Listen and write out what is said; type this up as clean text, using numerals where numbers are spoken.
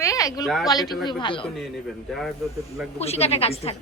এগুলো কোয়ালিটি খুবই ভালো। নিয়ে নেবেন, যার যত লাগবে। কুশি কাটার কাজ থাকবে।